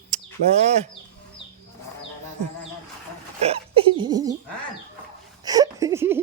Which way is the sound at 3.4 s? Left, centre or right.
Centre.